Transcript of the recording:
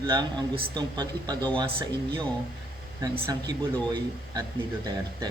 Lang ang gustong pag-ipagawa sa inyo ng isang Quiboloy at ni Duterte.